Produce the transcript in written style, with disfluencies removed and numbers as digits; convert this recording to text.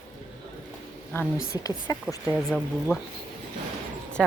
А ну, скільки це коштує, я забула. Це